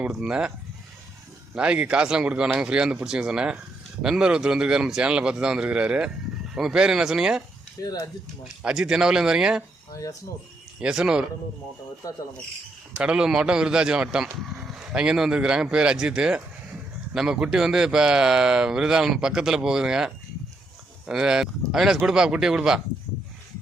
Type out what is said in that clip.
கொடுத்துருந்தேன். நாய்க்கு காசுலாம் கொடுக்க வேணாங்க, ஃப்ரீயாக வந்து பிடிச்சிங்க சொன்னேன். நண்பர் ஒருத்தர் வந்திருக்காரு, நம்ம சேனலை பார்த்து தான் வந்திருக்காரு. உங்கள் பேர் என்ன சொன்னீங்க? பேர் அஜித் குமார். அஜித், என்ன ஊர்லேருந்து வரீங்க? எஸ்னூர். எசனூர். கடலூர் மாவட்டம், விருத்தாச்சலம். கடலூர் மாவட்டம், விருதாச்சலம் வட்டம். அங்கேருந்து வந்திருக்கிறாங்க. பேர் அஜித்து. நம்ம குட்டி வந்து இப்போ விருதாச்சலம் பக்கத்தில் போகுதுங்க. அந்த அவினாஷ் கொடுப்பா, குட்டியை கொடுப்பா.